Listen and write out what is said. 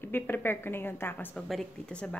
Ipiprepare ko na yung tacos pagbalik dito sa bahay.